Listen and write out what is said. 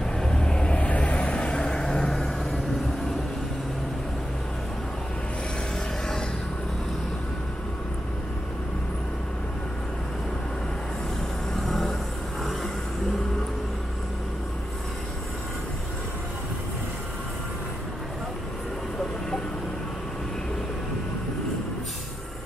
(no speech)